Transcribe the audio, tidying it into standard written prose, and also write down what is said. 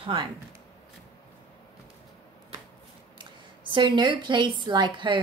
Time. So no place like home.